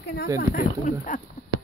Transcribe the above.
Tendiketunda.